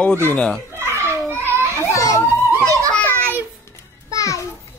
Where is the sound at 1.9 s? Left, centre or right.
Left.